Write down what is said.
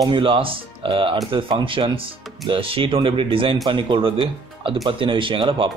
Formulas, அடுத்தது functions, இந்த sheet ஒன்று எப்படி டிசைன் பண்ணிக்கொள்வது, அது பற்றின விஷயங்களை பார்ப்போம்.